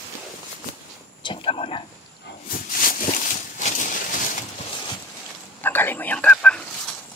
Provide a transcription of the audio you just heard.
Diyan ka muna. Tanggalin mo yung kapa.